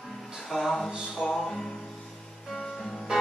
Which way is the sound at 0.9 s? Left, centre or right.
Centre.